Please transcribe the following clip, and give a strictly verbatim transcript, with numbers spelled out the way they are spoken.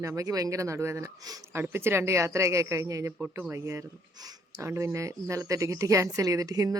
അമ്മയ്ക്ക് ഭയങ്കര നടുവേദന. അടുപ്പിച്ച് രണ്ട് യാത്രയൊക്കെ കഴിഞ്ഞ് കഴിഞ്ഞപ്പോൾ ഒട്ടും വയ്യായിരുന്നു. അതുകൊണ്ട് പിന്നെ ഇന്നലത്തെ ടിക്കറ്റ് ക്യാൻസൽ ചെയ്തിട്ട് ഇന്ന്.